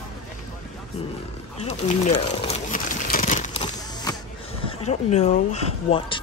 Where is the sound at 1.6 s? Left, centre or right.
Left.